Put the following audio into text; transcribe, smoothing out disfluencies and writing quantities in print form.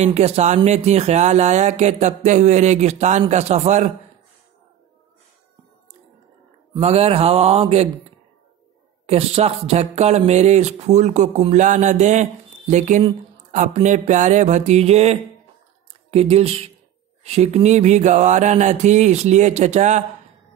इनके सामने थी। ख्याल आया कि तपते हुए रेगिस्तान का सफ़र, मगर हवाओं के सख्त झक्कड़ मेरे इस फूल को कुमला न दें, लेकिन अपने प्यारे भतीजे की दिल शिकनी भी गवारा न थी, इसलिए चचा।